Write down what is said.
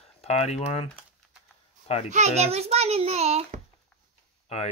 Party one. Party Hey, there was one in there. Oh,